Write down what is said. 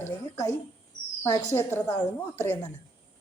കൈ മാക്സിമം എത്ര താഴുന്നു അത്രയും നല്ലത്.